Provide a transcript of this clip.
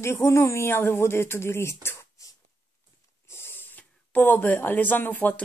Di economia avevo detto diritto. Poi vabbè, all'esame ho fatto.